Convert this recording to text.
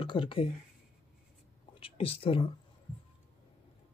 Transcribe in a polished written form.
करके कुछ इस तरह।